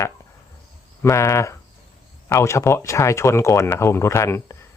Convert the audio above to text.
มา เอาเฉพาะชายชนก่อนนะครับผมทุกท่าน